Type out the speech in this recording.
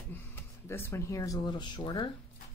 This one here is a little shorter.